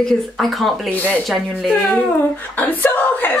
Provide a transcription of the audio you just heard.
Because I can't believe it, genuinely. Oh, I'm so happy.